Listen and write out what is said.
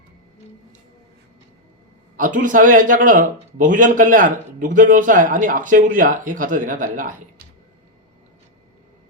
अतुल सावे यांच्याकडं बहुजन कल्याण, दुग्ध व्यवसाय आणि अक्षय ऊर्जा हे खातं देण्यात आलेलं आहे.